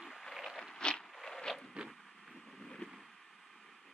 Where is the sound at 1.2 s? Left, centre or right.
Centre.